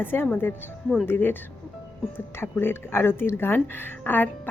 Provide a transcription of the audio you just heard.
আছে আমাদের মন্দিরের ঠাকুরের আরতির গান। আর।